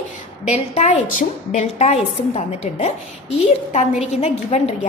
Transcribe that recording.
Delta എച്ചും delta എസും തന്നിട്ടുണ്ട്. ഈ തന്നിരിക്കുന്ന ഗിവൺ.